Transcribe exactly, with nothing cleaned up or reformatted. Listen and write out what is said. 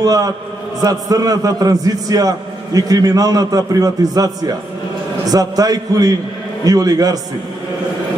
За црната транзиција и криминалната приватизација, за тајкуни и олигарси.